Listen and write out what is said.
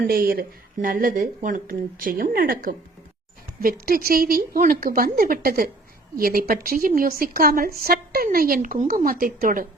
இரு. நல்லது உனக்கு நிச்சயம் நடக்கும். வெற்றி செய்தி உனக்கு வந்துவிட்டது. எதை பற்றியும் யோசிக்காமல் சட்டென்ன என் குங்குமத்தை தொடு.